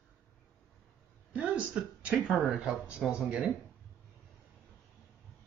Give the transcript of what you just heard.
Yeah, it's the two primary smells I'm getting.